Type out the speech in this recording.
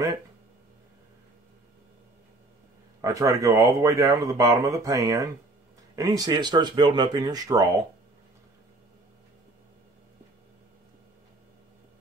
It. I try to go all the way down to the bottom of the pan, and you see it starts building up in your straw.